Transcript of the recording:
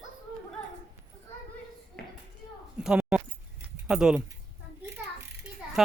Tamam. Hadi oğlum. Bir daha, bir daha.